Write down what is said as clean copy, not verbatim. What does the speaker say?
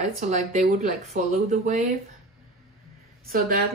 So like they would like follow the wave. So that